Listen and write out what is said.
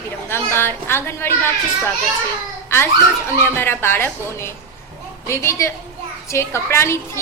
વિરમગામ 12 આંગણવાડીમાં આપનું સ્વાગત છે. આજરોજ અમે અમારા બાળકોને વિવિધ જે કપડાની.